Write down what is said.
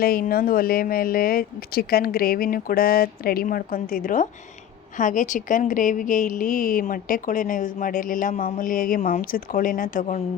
ಇನ್ನೊಂದು ಒಲೆ ಮೇಲೆ ಚಿಕನ್ ಗ್ರೇವಿನೂ ಕೂಡ ರೆಡಿ ಮಾಡ್ಕೊತಿದ್ರು. ಹಾಗೆ ಚಿಕನ್ ಗ್ರೇವಿಗೆ ಇಲ್ಲಿ ಮೊಟ್ಟೆ ಕೋಳಿನ ಯೂಸ್ ಮಾಡಿರಲಿಲ್ಲ, ಮಾಮೂಲಿಯಾಗಿ ಮಾಂಸದ ಕೋಳಿನ ತಗೊಂಡು.